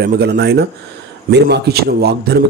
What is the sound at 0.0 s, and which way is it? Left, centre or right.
A man's voice, right.